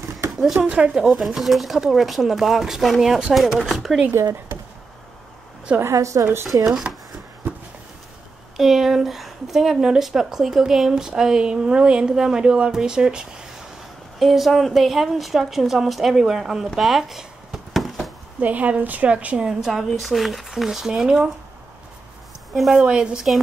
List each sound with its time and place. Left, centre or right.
0.6 s a woman's voice: right
0.9 s a woman's voice: centre
5.8 s a woman's voice: right
6.7 s speech: centre
8.5 s speech: centre
14.2 s a woman's voice: centre
18.4 s a woman's voice: right
19.7 s a woman's voice: centre
22.5 s a woman's voice: centre
22.8 s speech: centre